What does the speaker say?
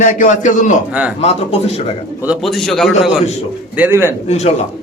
কেউ আজকের জন্য মাত্র 2500 টাকা। 2500 কালো ড্রাগন 2500। দিয়ে দিবেন? ইনশাল্লাহ।